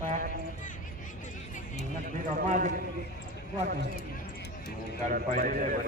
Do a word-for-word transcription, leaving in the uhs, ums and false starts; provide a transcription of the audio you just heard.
แปด นักบิดออกมาอยู่ ว่า ดูกันไปเรื่อยๆเหมือน